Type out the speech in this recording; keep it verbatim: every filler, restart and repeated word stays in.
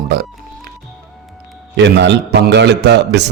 എന്നാൽ പങ്കാളിത്ത.